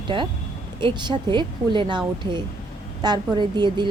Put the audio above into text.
একসাথে ফুলে না ওঠে। তারপরে দিয়ে দিলাম।